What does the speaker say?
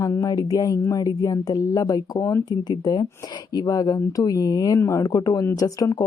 ಹಂಗೆ ಮಾಡಿದ್ಯಾ, ಹಿಂಗೆ ಮಾಡಿದ್ಯಾ ಅಂತೆಲ್ಲ ಬೈಕೊಂಡು ತಿಂತಿದ್ದೆ. ಇವಾಗಂತೂ ಏನು ಮಾಡಿಕೊಟ್ರು ಜಸ್ಟ್ ಒಂದು.